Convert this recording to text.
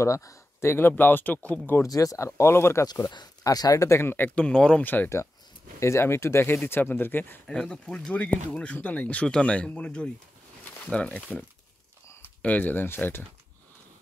করা। তো এগুলো ব্লাউজটা খুব গর্জিয়াস আর অল ওভার কাজ করা। আর শাড়িটা দেখেন একদম নরম শাড়িটা। এই যে আমি একটু দেখিয়ে দিচ্ছি আপনাদেরকে। এটা কিন্তু ফুল জরি, কিন্তু কোনো সুতা নাই, সুতা নাই, সম্পূর্ণ জরি। দাঁড়ান এক মিনিট, এই যে দেখেন শাড়িটা।